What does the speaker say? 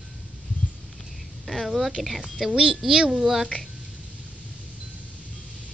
Oh, look at how sweet you look.